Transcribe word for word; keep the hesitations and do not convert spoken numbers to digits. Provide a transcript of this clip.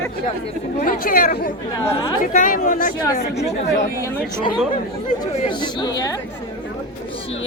Ми чергу. Чекаємо на чергу. Одну хвилиночку. Ще. Ще.